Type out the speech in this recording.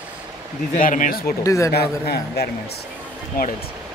Garments photo. Design वगैरे. हां, garments models.